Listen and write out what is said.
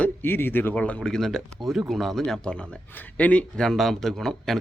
ഈ രീതിയിൽ വെള്ളം കുടിക്കുന്നതിന്റെ ഒരു ഗുണമാണ് ഞാൻ പറഞ്ഞത്. ഇനി രണ്ടാമത്തെ ഗുണം.